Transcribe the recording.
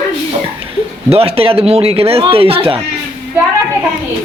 10 টাকাতে মুরগি কিনে 23টা। 13 টাকা।